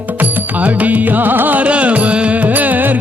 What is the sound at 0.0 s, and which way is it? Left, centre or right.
Music, right.